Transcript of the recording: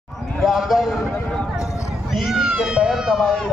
कि अगर बीवी के पैर दबाए।